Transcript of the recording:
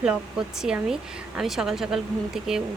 Vlog করছি আমি। সকাল সকাল ঘুম থেকে।